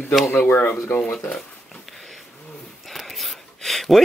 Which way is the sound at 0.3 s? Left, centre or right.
Left.